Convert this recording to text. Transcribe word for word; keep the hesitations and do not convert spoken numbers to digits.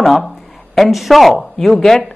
Ensure you get